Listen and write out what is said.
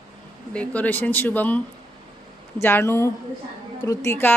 Decoration Shubham, Janu, Kritika.